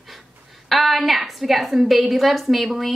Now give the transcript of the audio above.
Next, we got some Baby Lips Maybelline.